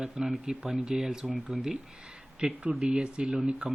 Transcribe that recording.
వేతనానికి పనిచేయాల్సి ఉంటుంది. టెట్ డిఎస్సిలోని.